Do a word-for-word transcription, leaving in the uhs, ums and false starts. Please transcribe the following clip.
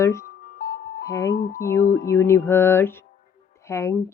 Thank you, universe. Thank.